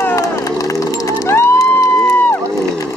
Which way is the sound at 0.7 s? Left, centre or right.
Left.